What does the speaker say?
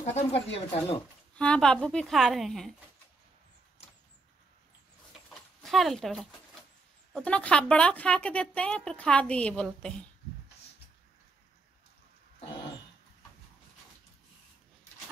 खत्म कर दिया बेटा, लो। हाँ बाबू भी खा रहे हैं, खा रहे बेटा। उतना खा, बड़ा खा के देते हैं, फिर खा दिए बोलते हैं।